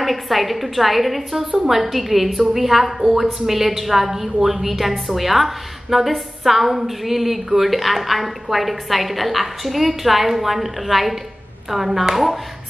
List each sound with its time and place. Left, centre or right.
0.0 s a woman's voice: centre